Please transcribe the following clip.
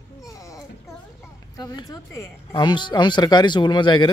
कमरे चौथे हैं। हम सरकारी स्कूल में जाया करे।